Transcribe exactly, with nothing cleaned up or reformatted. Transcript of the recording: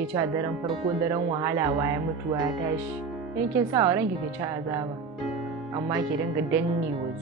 Cewa daren farko daren wahala, wa ya mutu wa ya tashi. In kin sa wa ranki, ki ci azaba, amma ki dinga danne wa.